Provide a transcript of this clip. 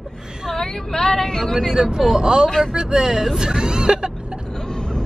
Why are you mad? I'm gonna need to pull over for this.